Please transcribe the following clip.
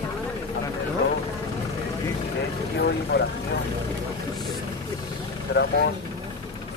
Hacerlo en silencio y en oración. Entramos.